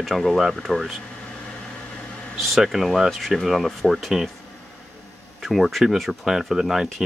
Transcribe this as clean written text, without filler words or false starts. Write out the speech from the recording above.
Jungle Laboratories. Second and last treatment was on the 14th. Two more treatments were planned for the 19th.